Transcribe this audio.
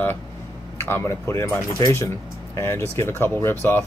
I'm going to put it in my mutation and just give a couple rips off.